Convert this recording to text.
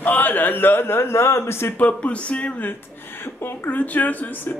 Oh là là là là, mais c'est pas possible. Oncle Jeff, c'est.